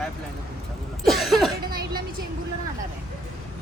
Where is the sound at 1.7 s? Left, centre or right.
Right.